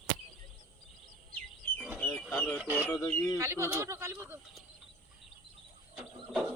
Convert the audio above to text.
কালো একটু ওটো দেখি। কালীপদ, ওঠো, কালীপদ।